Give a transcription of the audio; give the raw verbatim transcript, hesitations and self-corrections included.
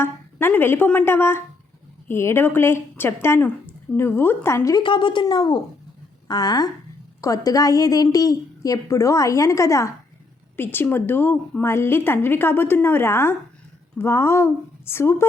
నన్ను వెళ్ళిపోమంటావా? ఏడవకులే, చెప్తాను. నువ్వు తండ్రివి కాబోతున్నావు. ఆ, కొత్తగా అయ్యేదేంటి? ఎప్పుడో అయ్యాను కదా. పిచ్చి మొద్దు, మళ్ళీ తండ్రివి కాబోతున్నావురా. Wow, super.